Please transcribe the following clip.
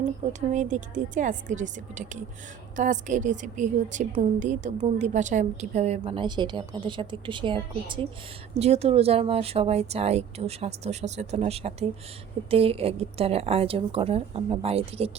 প্রথমেই দেখিয়ে দিচ্ছি আজকের রেসিপিটা কি। তো আজকের রেসিপি হচ্ছে বুন্দি। তো বুন্দি বাসায় আমি কীভাবে বানাই সেটা আপনাদের সাথে একটু শেয়ার করছি। যেহেতু রোজার মাস, সবাই চায় একটু স্বাস্থ্য সচেতনার সাথে ইফতারের আয়োজন করার। আমরা বাড়ি থেকে।